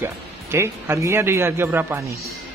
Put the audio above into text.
Oke, harganya di harga berapa nih?